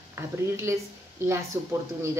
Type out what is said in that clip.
Abrirles las oportunidades.